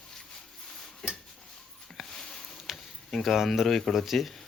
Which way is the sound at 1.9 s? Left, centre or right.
Centre.